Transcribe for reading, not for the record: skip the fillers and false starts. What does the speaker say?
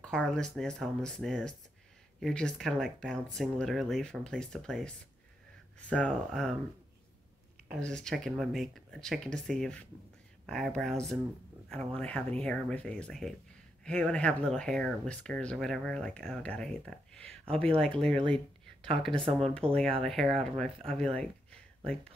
Carlessness, homelessness. You're just kind of like bouncing literally from place to place. So I was just checking my checking to see if my eyebrows, and I don't want to have any hair on my face. I hate when I have little hair or whiskers or whatever. Like, oh God, I hate that. I'll be like literally talking to someone, pulling out a hair out of my, I'll be like